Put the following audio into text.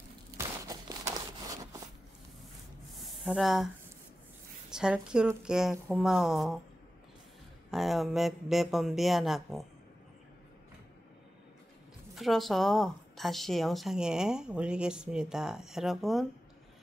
별아, 잘 키울게. 고마워. 아유, 매번 미안하고. 풀어서 다시 영상에 올리겠습니다. 여러분.